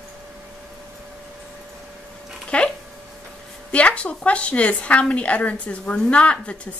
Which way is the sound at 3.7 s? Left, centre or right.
Centre.